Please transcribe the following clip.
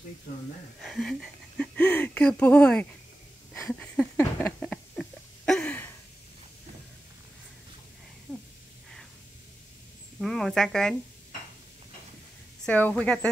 Good boy. Was that good? So we got the